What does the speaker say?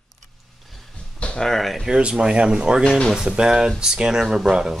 Alright, here's my Hammond organ with the bad scanner vibrato.